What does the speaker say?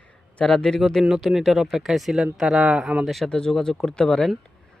যারা দীর্ঘদিন নতুন ইটের অপেক্ষায় ছিলেন তারা আমাদের সাথে যোগাযোগ করতে পারেন।